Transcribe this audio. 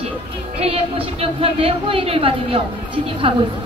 KF-16 편대의 호위를 받으며 진입하고 있습니다.